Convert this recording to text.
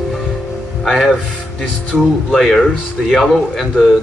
I have these two layers, the yellow and the